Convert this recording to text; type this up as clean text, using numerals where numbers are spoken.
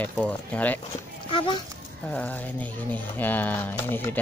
Repotnya, Rek. Apa? Ah, ini gini ya, ini sudah.